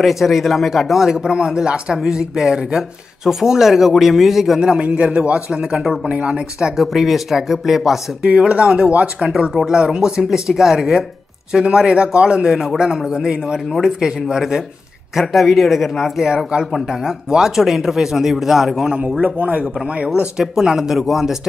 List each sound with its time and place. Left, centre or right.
0.0 s speech: centre
1.1 s a man's voice: centre
4.6 s a man's voice: centre
6.0 s a man's voice: right
6.6 s speech: centre
8.3 s a man's voice: centre
9.3 s a man's voice: centre
19.1 s a man's voice: right
20.3 s speech: centre